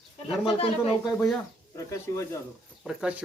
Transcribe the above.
घर मालकांचं नाव काय भैया? प्रकाश शिवाजी जाधव. प्रकाश.